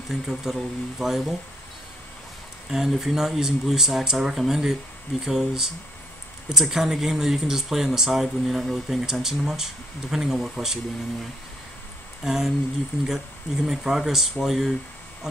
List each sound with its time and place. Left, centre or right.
0.1 s speech: centre
2.7 s speech: centre
12.3 s speech: centre